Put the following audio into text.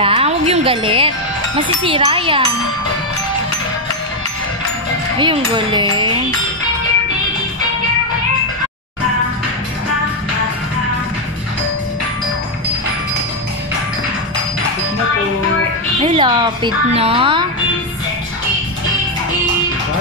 Huwag yung galit. Masisira yan. Ay, ang galing. Ay, lapit na.